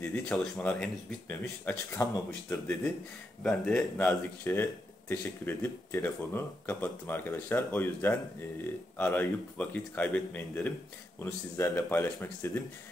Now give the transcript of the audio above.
Dedi. Çalışmalar henüz bitmemiş, açıklanmamıştır dedi. Ben de nazikçe teşekkür edip telefonu kapattım arkadaşlar. O yüzden arayıp vakit kaybetmeyin derim. Bunu sizlerle paylaşmak istedim.